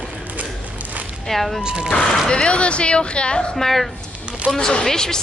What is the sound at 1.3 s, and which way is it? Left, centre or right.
Speech, centre.